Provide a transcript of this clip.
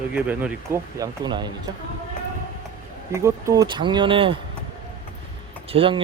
여기에 맨홀 있고 양쪽 라인이죠. 이것도 작년에, 재작년.